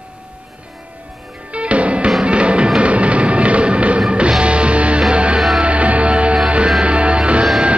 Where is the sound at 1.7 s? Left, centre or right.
Right.